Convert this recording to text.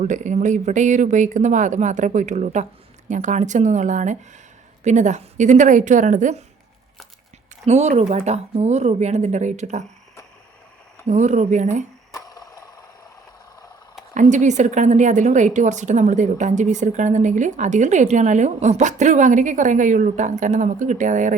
നമ്മൾ ഇവിടെ ഈ ഒരു ഉപയോഗിക്കുന്ന ഭാഗം മാത്രമേ പോയിട്ടുള്ളൂ കേട്ടോ. ഞാൻ കാണിച്ചു തന്നുള്ളതാണ്. പിന്നെ ഇതാ ഇതിന്റെ റേറ്റ് പറയണത് 100 രൂപ കേട്ടോ. 100 രൂപയാണ് ഇതിന്റെ റേറ്റ് കേട്ടോ. 100 രൂപയാണ്. 5 പീസ് എടുക്കുകയാണെന്നുണ്ടെങ്കിൽ അതിലും റേറ്റ് കുറച്ചിട്ട് നമ്മൾ തരും കേട്ടോ. 5 പീസ് എടുക്കുകയാണെന്നുണ്ടെങ്കിൽ അധികം റേറ്റ് പറഞ്ഞാലും 10 രൂപ അങ്ങനെയൊക്കെ കുറയാൻ കഴിയുള്ളൂ കേട്ടോ. കാരണം നമുക്ക് കിട്ടിയ അതേ.